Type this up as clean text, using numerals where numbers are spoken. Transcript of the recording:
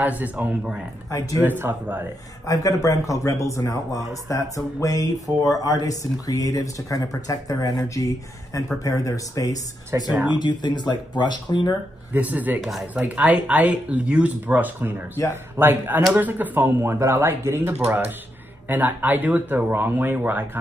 Has his own brand. I do. Let's talk about it. I've got a brand called Rebels and Outlaws. That's a way for artists and creatives to kind of protect their energy and prepare their space. Check it out. We do things like brush cleaner. This is it, guys. Like, I use brush cleaners. Yeah. Like, I know there's like the foam one, but I like getting the brush, and I do it the wrong way where I kind